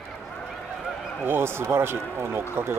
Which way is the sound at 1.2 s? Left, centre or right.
Right.